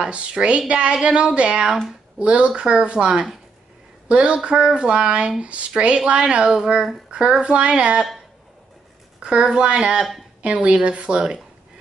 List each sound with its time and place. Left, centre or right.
0.0 s speech: right
4.1 s speech: right
9.2 s speech: centre